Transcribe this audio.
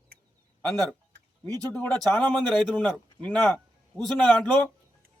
అందరు మీ చుట్టూ కూడా చాలామంది రైతులు ఉన్నారు. నిన్న కూర్చున్న దాంట్లో.